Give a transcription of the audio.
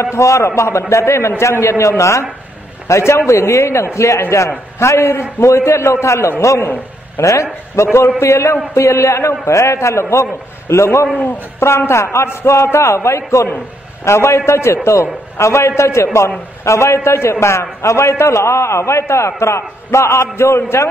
ធម៌របស់បណ្ឌិតទេ មិនចឹងញាតិញោមណា? ហើយចឹងវាងាយនឹងធ្លាក់អញ្ចឹង។ ហើយមួយទៀតលោកថាល្ងងណា បុគ្គលពាលហ្នឹង ពាលៈហ្នឹងប្រែថាល្ងង។ ល្ងងត្រង់ថាអត់ស្គាល់តើអ្វីគុណ អ្វីទៅជាទោស អ្វីទៅជាបុណ្យ អ្វីទៅជាបាប អ្វីទៅល្អ អ្វីទៅអាក្រក់ ដល់អត់យល់អញ្ចឹង។